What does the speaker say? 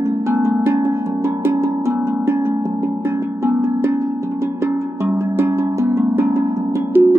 (no speech)